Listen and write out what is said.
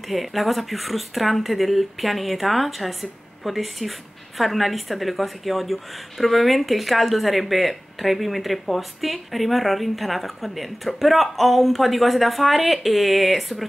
La cosa più frustrante del pianeta, cioè se potessi fare una lista delle cose che odio, probabilmente il caldo sarebbe tra i primi tre posti. Rimarrò rintanata qua dentro, però ho un po' di cose da fare e soprattutto